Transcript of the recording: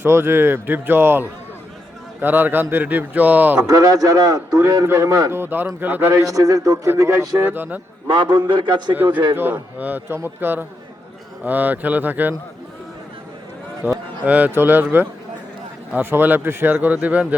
সজীব ডিপজল, কারারকান্দির ডিপজল। আপনারা যারা দূরের মেহমান, তো দারুণ খেলে থাকেন। আপনারা স্টেজের দক্ষিণ দিকে এসে জানেন মা বোনদের কাছে কেউ যায় না। চমৎকার খেলে থাকেন। তো চলে আসবে। আর সবাই লাইভটি শেয়ার করে দিবেন।